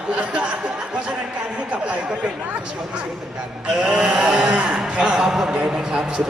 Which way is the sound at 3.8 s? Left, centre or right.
Right.